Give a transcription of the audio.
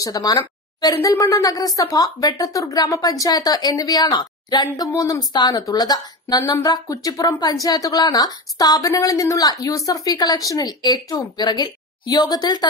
ശതമാനം. പെരിന്തൽമണ്ണ നഗരസഭ, വെട്ടത്തൂർ ഗ്രാമപഞ്ചായത്ത് എന്നിവയാണ് 2ഉം 3ഉം സ്ഥാനത്തുള്ളത്. നന്നമ്പ്ര, കുറ്റിപ്പുറം പഞ്ചായത്തുകളാണ് സ്ഥാപനങ്ങളിൽ നിന്നുള്ള യൂസർ ഫീ കളക്ഷനിൽ ഏറ്റവും പിറകിൽ. യോഗത്തിൽ.